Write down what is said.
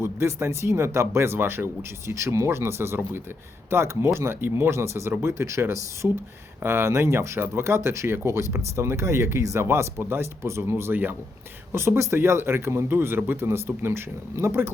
Дистанційно та без вашої участі. Чи можна це зробити? Так, можна, і можна це зробити через суд, найнявши адвоката чи якогось представника, який за вас подасть позовну заяву. Особисто я рекомендую зробити наступним чином. Наприклад,